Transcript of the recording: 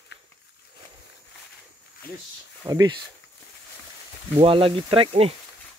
Habis. Habis. Buah lagi trek nih.